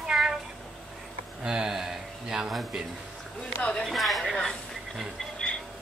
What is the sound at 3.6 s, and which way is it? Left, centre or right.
Speech, centre.